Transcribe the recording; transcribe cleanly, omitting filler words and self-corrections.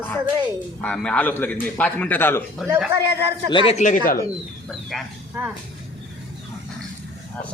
सगळे. हा, मी आलोच लगेच, मी 5 मिनिटात आलो. लवकर या जरा. लगेच लगेच आलो. बरं, काय? हा.